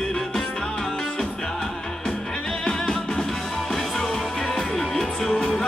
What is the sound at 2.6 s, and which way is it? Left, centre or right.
Music, centre.